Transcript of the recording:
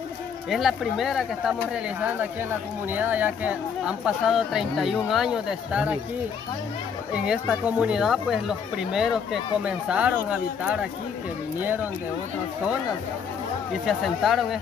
Es la primera que estamos realizando aquí en la comunidad, ya que han pasado 31 años de estar aquí en esta comunidad, pues los primeros que comenzaron a habitar aquí, que vinieron de otras zonas y se asentaron.